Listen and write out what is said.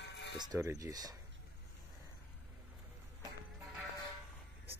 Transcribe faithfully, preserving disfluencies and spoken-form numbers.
The storage is.